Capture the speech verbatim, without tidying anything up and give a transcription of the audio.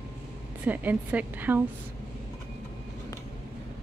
It's an insect house.